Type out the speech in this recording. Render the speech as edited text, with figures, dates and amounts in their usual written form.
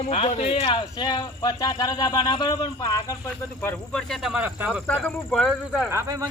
હા, તો એ આવશે 50,000 જ આવવાના, બરોબર, પણ આગળ પછી બધું ભરવું પડશે તમારે હપ્તા. હપ્તા તો હું ભરે છું તાર. હા ભાઈ.